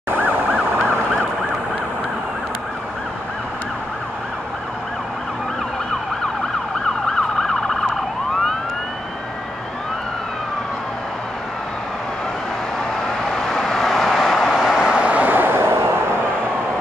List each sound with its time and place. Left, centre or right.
0.1 s emergency vehicle: right
7.1 s emergency vehicle: centre
13.3 s vehicle: centre
14.5 s vehicle: centre; by 15.7 s right